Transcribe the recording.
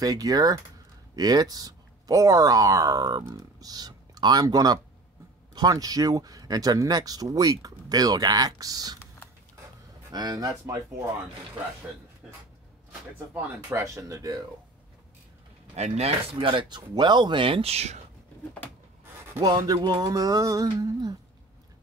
Figure. It's forearms. I'm gonna punch you into next week, Vilgax. And that's my forearms impression. It's a fun impression to do. And next we got a 12-inch Wonder Woman.